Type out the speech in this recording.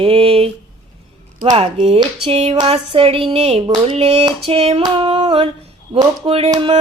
વાગે છે વાંસળીને બોલે છે મોર, ગોકુળમાં.